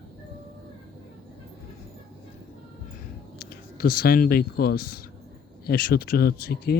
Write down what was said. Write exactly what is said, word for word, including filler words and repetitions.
তো sign by cos এর সূত্র হচ্ছে কি?